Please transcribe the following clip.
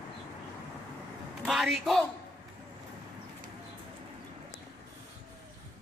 ¡Maricón!